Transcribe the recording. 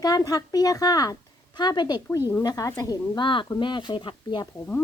การถักเปียค่ะ ถ้าเป็นเด็กผู้หญิงนะคะ จะเห็นว่าคุณแม่เคยถักเปียผม